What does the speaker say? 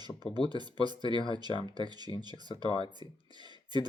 Щоб побути спостерігачем тих чи інших ситуацій. Ці